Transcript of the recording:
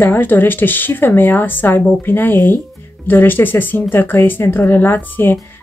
Da, își dorește și femeia să aibă opinia ei, dorește să simtă că este într-o relație.